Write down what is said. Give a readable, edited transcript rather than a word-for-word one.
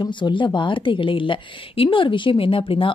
சொல்ல வார்த்தைகளே இல்லை. இன்னொரு விஷயம் என்ன அப்படின்னா,